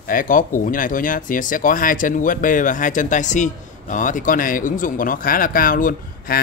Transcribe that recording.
Đấy, có củ như này thôi nhá. Thì sẽ có hai chân USB và hai chân Type C. Đó, thì con này ứng dụng của nó khá là cao luôn. Hàng.